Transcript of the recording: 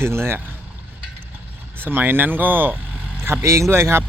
ถึงเลยอะ สมัยนั้นก็ขับเองด้วยครับ